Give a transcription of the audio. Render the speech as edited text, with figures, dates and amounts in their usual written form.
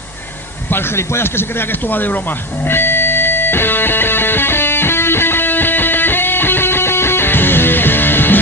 Para el gilipollas que se crea que esto va de broma.